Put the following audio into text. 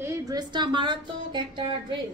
এই ড্রেসটা মারাত্মক একটা ড্রেস।